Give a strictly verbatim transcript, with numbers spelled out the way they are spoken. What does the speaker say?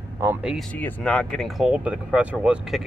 Um, A C is not getting cold, but the compressor was kicking.